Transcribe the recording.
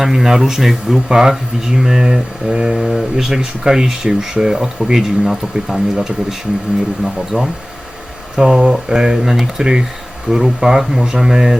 Na różnych grupach widzimy, jeżeli szukaliście już odpowiedzi na to pytanie, dlaczego te silniki nierówno chodzą, to na niektórych grupach możemy